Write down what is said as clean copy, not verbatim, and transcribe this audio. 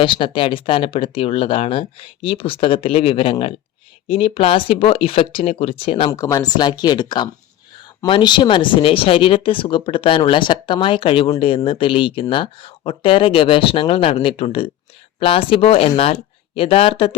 ഗവേഷണത്തെ അടിസ്ഥാനപ്പെടുത്തിയുള്ളതാണ് ഈ പുസ്തകത്തിലെ വിവരങ്ങൾ. ഇനി പ്ലാസിബോ ഇഫക്റ്റിനെ കുറിച്ച് നമുക്ക് മനസ്സിലാക്കിയെടുക്കാം. മനുഷ്യ മനസ്സിന് ശരീരത്തെ സുഖപ്പെടുത്താനുള്ള ശക്തമായ കഴിവുണ്ട് എന്ന് തെളിയിക്കുന്ന ഒട്ടേറെ ഗവേഷണങ്ങൾ നടന്നിട്ടുണ്ട്. പ്ലാസിബോ എന്നാൽ യഥാർത്ഥത്തിൽ